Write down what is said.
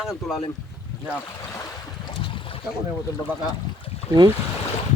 Kailangan tulalim. Ya. Ako na yung babaka.